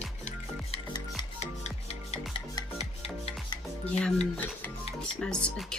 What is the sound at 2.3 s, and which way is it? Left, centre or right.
Music, left.